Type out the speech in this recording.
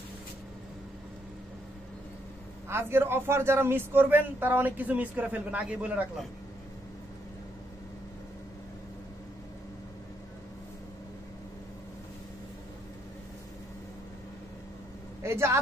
আজকের অফার যারা মিস করবেন তারা অনেক কিছু মিস করে ফেলবেন, আগেই বলে রাখলাম। এই যে।